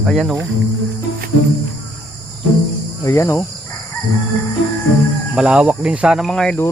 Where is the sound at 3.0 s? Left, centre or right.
Left.